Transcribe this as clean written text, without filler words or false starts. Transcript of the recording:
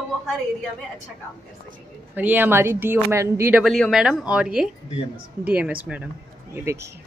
वो हर एरिया में अच्छा काम कर सकेंगे। और ये हमारी DEO madam और ये DMS madam, ये देखिए।